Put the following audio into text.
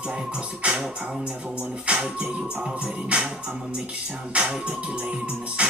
Fly across the globe, I don't ever wanna fight, yeah, you already know. I'ma make you shine bright like you're laying in the snow.